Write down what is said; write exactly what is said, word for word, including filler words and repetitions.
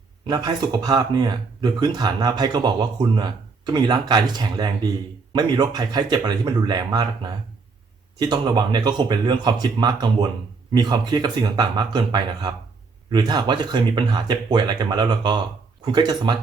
หน้าไพ่สุขภาพเนี่ยโดยพื้นฐานหน้าไพ่ก็บอกว่าคุณน่ะก็มีร่างกายที่แข็งแรงดี ไม่มีโรคภัยไข้เจ็บอะไรที่มันรุนแรงมากหรอกนะ ที่ต้องระวังเนี่ยก็คงเป็นเรื่องความคิดมากกังวล มีความเครียดกับสิ่งต่างๆ มากเกินไปนะครับ หรือถ้าหากว่าจะเคยมีปัญหาเจ็บป่วยอะไรกันมาแล้วแล้วก็ คุณก็จะสามารถ